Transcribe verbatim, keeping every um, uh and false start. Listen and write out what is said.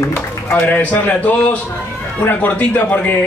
Agradecerle a todos, una cortita porque.